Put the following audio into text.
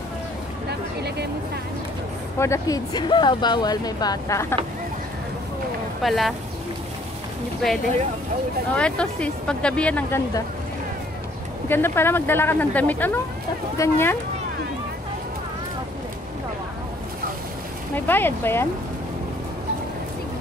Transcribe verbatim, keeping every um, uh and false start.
Dapat ilagay mo sa ano. For the kids. Bawal, may bata. Oh, pala. Hindi pwede. Oh, eto sis, paggabi yan ang ganda. Ganda pala magdala ka ng damit. Ano? Tapos ganyan. May bayad ba yan?